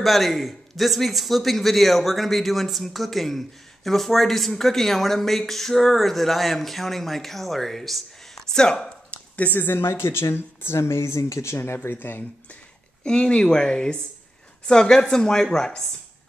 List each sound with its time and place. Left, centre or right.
0.0 s a man's voice: centre
8.5 s speech: centre
9.1 s a sound: left
9.5 s a woman's voice: left
9.8 s speech: left
13.0 s speech: left